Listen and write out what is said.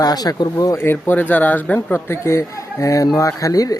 আশা করব এরপরে যারা আসবেন প্রত্যেকে নোয়াখালীর।